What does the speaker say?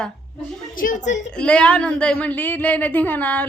लय आनंद आहे म्हणली, लय ना धिंगाणा.